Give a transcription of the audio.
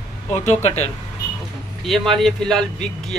Auto cutter, ये मान लीजिए फिलहाल बिक गया।